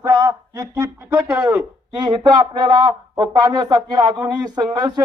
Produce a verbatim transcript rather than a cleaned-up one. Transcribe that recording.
इतकी बिकट आहे की इथं आपल्याला पाण्यासाठी अजूनही संघर्ष.